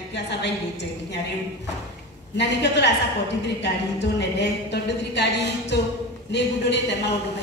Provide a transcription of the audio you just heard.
Nĩkĩo asurvivĩte nginya rĩu, na nĩkĩo tũrasupport thirikari itũ nene, tondũ thirikari itũ nĩ ĩgundũrĩte maũndũ.